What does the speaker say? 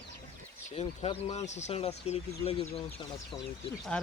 शेणखत माणसं संडास केली की लगेच जाऊन संडास खाऊन येते. अरे.